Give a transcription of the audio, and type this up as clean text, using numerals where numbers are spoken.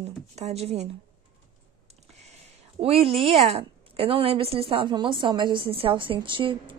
Tá divino. O Ilia, eu não lembro se ele está na promoção, mas o Essencial Sentir.